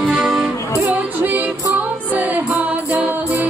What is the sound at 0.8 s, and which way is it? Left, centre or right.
Music, right.